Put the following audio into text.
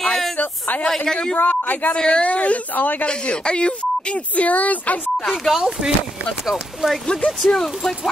I have like, are you bra. I gotta make sure. That's all I gotta do. Are you fucking serious? Okay, I'm fucking golfing. Let's go. Like, look at you. Like, why?